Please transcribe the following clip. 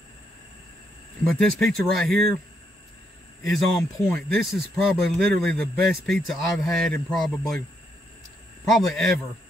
But this pizza right here is on point. This is probably literally the best pizza I've had in probably ever.